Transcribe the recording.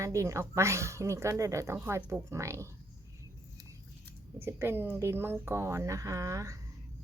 ดินออกไป นี่ก็เดี๋ยวต้องคอยปลูกใหม่ จะเป็นดินมังกรนะคะ